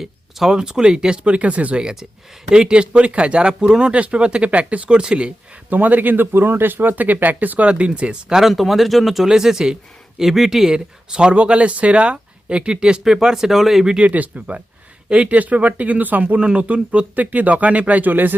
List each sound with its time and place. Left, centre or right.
0.0 s speech: centre; by 1.8 s right
1.8 s speech: centre
5.7 s speech: right
7.7 s speech: right
14.0 s speech: right
16.2 s speech: right